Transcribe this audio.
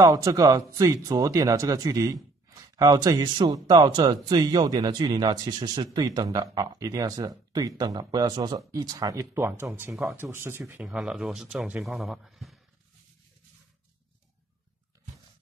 到这个最左点的这个距离，还有这一竖到这最右点的距离呢，其实是对等的啊，一定要是对等的，不要说是一长一短这种情况就失去平衡了。如果是这种情况的话。